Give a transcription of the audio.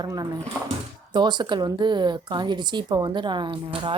நான் தோசைக்கல் வந்து காஞ்சிடுச்சு. இப்போ வந்து நான்.